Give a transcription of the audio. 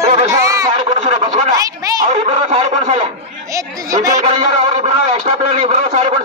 ಅವ್ರಿಬ್ರು ಸಾರಿ ಕೊಡ್ಸಲ್ಲ. ಅವ್ರಿಬ್ರು extra player ಇಬ್ರು ಸಾರಿ.